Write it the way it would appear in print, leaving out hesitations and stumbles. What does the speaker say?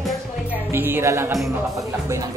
Bihira lang kami makapaglakbay ng